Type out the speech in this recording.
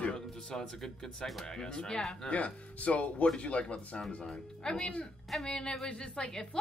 So it's a good segue, I guess, right? Yeah. Yeah. So what did you like about the sound design? I mean, it was just like it